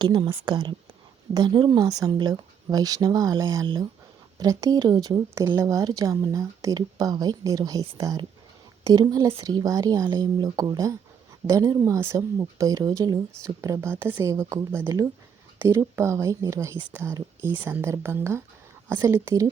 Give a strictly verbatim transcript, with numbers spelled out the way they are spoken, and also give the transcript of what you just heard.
నమస్కారం. ధనుర్మాసంలో వైష్ణవ ఆలయాల్లో ప్రతిరోజు తెల్లవారుజామున తిరుప్పావై నిర్వహిస్తారు. తిరుమల శ్రీవారి ఆలయంలో కూడా ధనుర్మాసం ముప్పై రోజులు సుప్రభాత సేవకు బదులు తిరుప్పావై నిర్వహిస్తారు. ఈ సందర్భంగా అసలు తిరు.